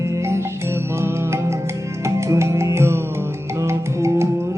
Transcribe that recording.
শ্যামা, তুমি অন্নপূর্ণা।